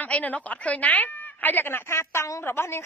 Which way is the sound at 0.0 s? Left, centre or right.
Left.